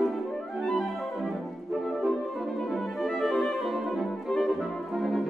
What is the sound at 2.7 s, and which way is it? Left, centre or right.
Music, centre.